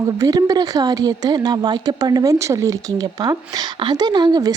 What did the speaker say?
அவங்க விரும்புகிற காரியத்தை நான் வாய்க்க பண்ணுவேன்னு சொல்லியிருக்கீங்கப்பா. அதை நாங்கள்.